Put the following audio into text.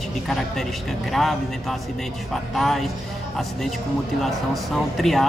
De características graves, então acidentes fatais, acidentes com mutilação são triados.